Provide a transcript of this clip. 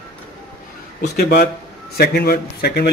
उसके बाद सेकंड वाली।